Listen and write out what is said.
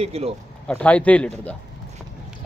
Kilo. 28 30 litre the.